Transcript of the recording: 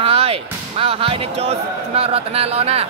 ហើយមកហើយនេះចូលថ្នាក់រតនាល្អណាស់។